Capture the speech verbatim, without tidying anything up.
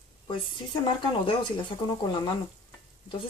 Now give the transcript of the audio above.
Pues sí se marcan los dedos si la saca uno con la mano. Entonces